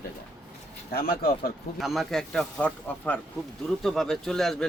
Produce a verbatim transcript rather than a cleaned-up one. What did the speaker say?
টাকা। ধামাকা অফার, খুব ধামাকা একটা হট অফার, খুব দ্রুতভাবে চলে আসবেন।